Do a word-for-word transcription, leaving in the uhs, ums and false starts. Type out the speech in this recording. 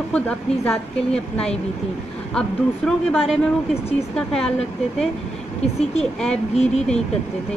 ख़ुद अपनी ज़ात के लिए अपनाई हुई थी। अब दूसरों के बारे में वो किस चीज़ का ख़याल रखते थे? किसी की ऐबगिरी नहीं करते थे।